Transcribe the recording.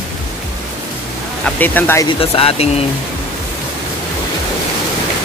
Update lang tayo dito sa ating